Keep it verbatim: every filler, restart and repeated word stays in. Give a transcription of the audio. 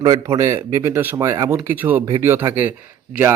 Android ফোনে বিভিন্ন সময় এমন কিছু ভিডিও থাকে যা।